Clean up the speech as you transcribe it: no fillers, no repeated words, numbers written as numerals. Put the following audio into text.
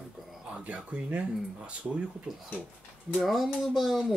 るから。あ、逆にね。うん。あ、そういうことだ。そう。で、アームの場合はも